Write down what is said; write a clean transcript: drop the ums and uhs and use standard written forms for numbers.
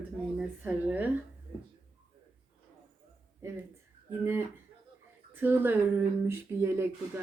Yine sarı. Evet. Yine tığla örülmüş bir yelek bu da.